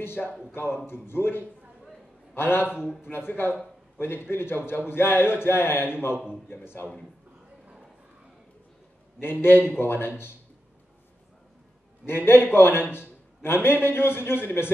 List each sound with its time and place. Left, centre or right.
0.5 s a man's voice: left
2.6 s a man's voice: centre
3.0 s a man's voice: left
9.2 s a man's voice: left
12.1 s a man's voice: left